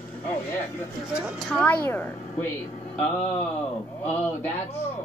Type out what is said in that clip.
Oh, yeah. So tired. Wait. Oh, that's.